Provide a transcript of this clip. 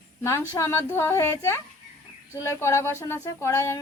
মাংস আমার ধোয়া হয়েছে, চুলের কড়া বসানো আছে, কড়াই আমি।